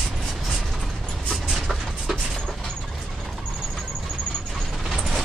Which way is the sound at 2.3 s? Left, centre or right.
Centre.